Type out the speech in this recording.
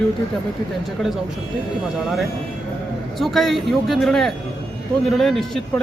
होती, त्यामुळे ती त्यांच्याकडे जाऊ शकते किंवा जाणार आहे. जो काही योग्य निर्णय आहे तो निर्णय निश्चितपणे.